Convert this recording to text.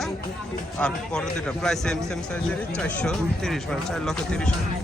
আর পরের দুটো প্রায় সেম সেম সাইজেরই 430, মানে 4,30,000।